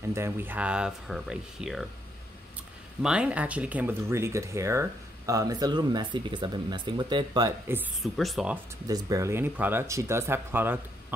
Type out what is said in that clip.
And then we have her right here. Mine actually came with really good hair. It's a little messy because I've been messing with it, but it's super soft. There's barely any product. She does have product.